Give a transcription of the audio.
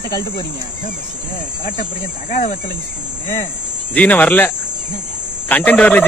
கழட்டு போறீங்க. என்ன பஸ் கரெக்டா போறீங்க? தகாத வார்த்தையில யூஸ் பண்ணீங்க. ஜீனா வரல, கண்டென்ட் வரல.